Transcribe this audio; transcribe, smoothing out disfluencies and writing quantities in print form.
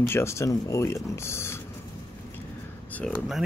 Justin Williams. So